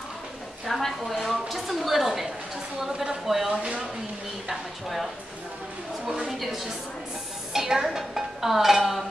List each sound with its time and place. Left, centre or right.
0.7 s a woman's voice: centre
3.5 s speech: right
4.5 s stir: centre
6.0 s a sound: centre
6.3 s a woman's voice: centre
7.5 s speech: centre